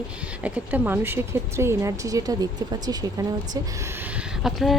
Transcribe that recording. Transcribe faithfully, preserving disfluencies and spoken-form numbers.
এক একটা মানুষের ক্ষেত্রে এনার্জি যেটা দেখতে পাচ্ছি সেখানে হচ্ছে আপনারা।